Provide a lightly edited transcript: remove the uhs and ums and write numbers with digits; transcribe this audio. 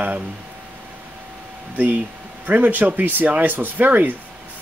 The PrimoChill PC Ice was very